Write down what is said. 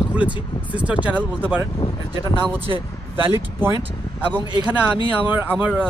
খুলেছি, sister channel বলতে পারেন, যেটার নাম হচ্ছে ভ্যালিড পয়েন্ট। এবং এখানে আমি আমার আমার